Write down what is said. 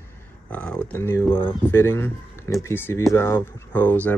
With the new fitting, new PCV valve, hose, and